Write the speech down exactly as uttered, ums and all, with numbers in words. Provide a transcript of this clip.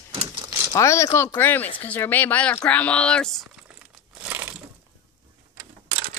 Why are they called Grammys? Because they're made by their grandmothers.